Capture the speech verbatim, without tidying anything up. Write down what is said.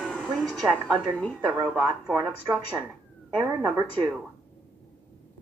Please check underneath the robot for an obstruction. Error number two.